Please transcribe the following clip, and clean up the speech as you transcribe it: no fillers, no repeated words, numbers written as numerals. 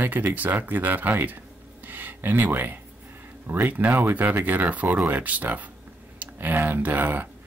Make it exactly that height. Anyway, right now we got to get our photoetch stuff. And